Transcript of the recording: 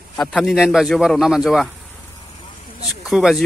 Attamni 9 bajioba rona man·jawa. 9 baji.